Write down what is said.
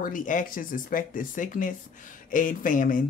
Actions, expected sickness and famine.